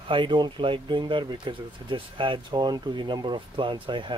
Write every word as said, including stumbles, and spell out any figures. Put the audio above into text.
I don't like doing that because it just adds on to the number of plants I have.